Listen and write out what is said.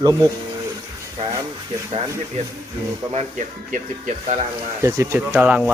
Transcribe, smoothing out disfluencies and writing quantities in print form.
ล้มมุก 3 7 3 21อยู่ประมาณ7 77 ตารางวา 77 ตารางวา